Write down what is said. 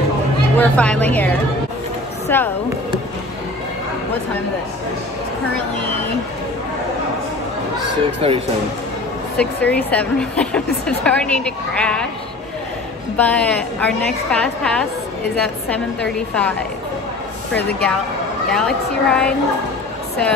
We're finally here. So, what time is it? It's currently 6:37. 6:37. I'm starting to crash. But our next Fast Pass is at 7:35 for the Galaxy ride. So.